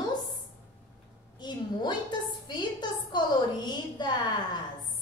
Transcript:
E muitas fitas coloridas.